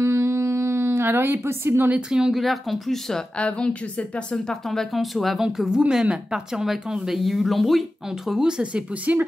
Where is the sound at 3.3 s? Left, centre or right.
Centre.